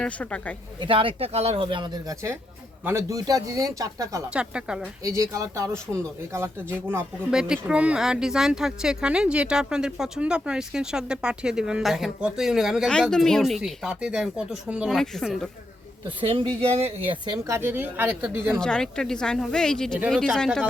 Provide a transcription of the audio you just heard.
1500 টাকায়। এটা আরেকটা কালার হবে আমাদের কাছে, মানে দুইটা ডিজাইন চারটা কালার। চারটা কালার। এই যে কালারটা আরো সুন্দর, এই কালারটা যে কোনো আপুকে পরলে ব্যতিক্রম ডিজাইন থাকছে এখানে, যেটা আপনাদের পছন্দ আপনার স্ক্রিনশট দিয়ে পাঠিয়ে দিবেন। দেখেন কত ইউনিক, আমি খালি just একদম unique। ধরছি, তাতে দেখেন কত সুন্দর লাগতেছে। অনেক সুন্দর। তো সেম ডিজাইনের সেম কাজেরই আরেকটা ডিজাইন হবে। আরেকটা ডিজাইন হবে, এই যে এই এটারও চারটা ডিজাইনটা।